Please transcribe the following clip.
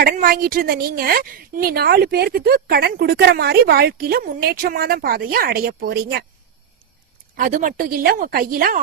கடன் வாங்கிட்டு இருந்த நீங்க இனி 4 பேர்த்துக்கு கடன் கொடுக்கற மாதிரி வாழ்க்கையில முன்னேற்றமான பாதையை அடைய போறீங்க. அது மட்டும் இல்ல, உங்க கையில